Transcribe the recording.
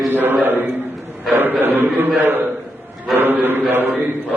కూడా అది కరెక్ట్గా నిర్వీర్యంగా ఇవ్వడం జరిగింది కాబట్టి.